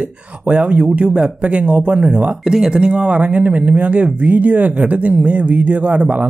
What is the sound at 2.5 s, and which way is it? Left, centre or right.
Speech, centre.